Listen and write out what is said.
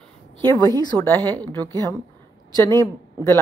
ये वही सोडा है जो कि हम चने गला।